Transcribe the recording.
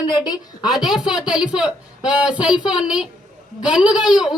రెడ్డి అదే cell phone ని గన్నుగా.